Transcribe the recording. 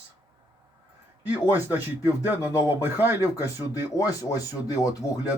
І ось, значить, Південна Новомихайлівка, сюди, ось сюди, от.